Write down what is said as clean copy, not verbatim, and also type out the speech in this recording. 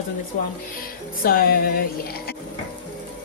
On this one. So yeah.